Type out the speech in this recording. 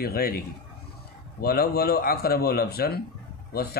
गैरिही वल अक़रब लफ्ज़न।